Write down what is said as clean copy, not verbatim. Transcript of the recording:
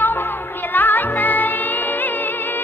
ឃ្លាឡើយណៃ។